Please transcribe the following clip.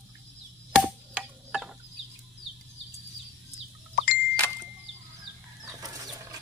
(no speech)